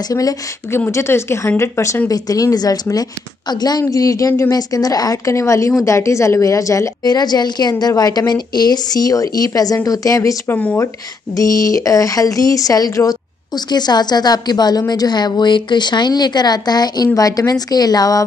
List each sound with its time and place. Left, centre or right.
0.7 s a woman's voice: left
7.1 s a woman's voice: left
7.8 s a woman's voice: left
10.5 s speech: left
11.3 s a woman's voice: left
13.7 s a woman's voice: left